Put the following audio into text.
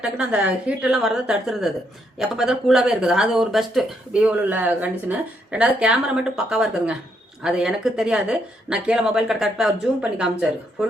டக்குன்னு அந்த ஹீட்டெல்லாம் வரதை தடுத்துருது. அது எப்போ பார்த்தாலும் கூலாகவே இருக்குது. அது ஒரு பெஸ்ட்டு விவோவில் உள்ள கண்டிஷனு. ரெண்டாவது கேமரா மட்டும் பக்காவாக இருக்குதுங்க. அது எனக்கு தெரியாது. நான் கீழே மொபைல் கடை கரெக்டாக அவர் ஜூம் பண்ணி காமிச்சார். ஃபுல்.